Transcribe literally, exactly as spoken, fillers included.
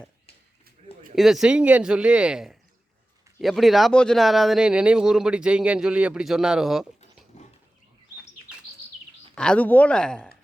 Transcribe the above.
இதை செய்யுங்கன்னு சொல்லி, எப்படி ராபோஜன ஆராதனை நினைவு கூறும்படி செய்யுங்கன்னு சொல்லி எப்படி சொன்னாரோ அதுபோல்.